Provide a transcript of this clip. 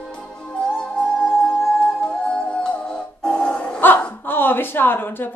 Oh, oh, wie schade. Und der